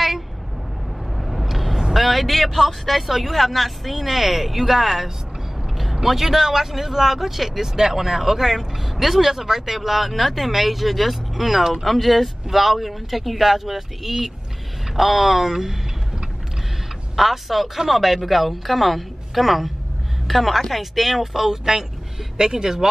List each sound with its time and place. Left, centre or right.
1.1 s vehicle: centre
2.0 s speech: centre
17.1 s speech: centre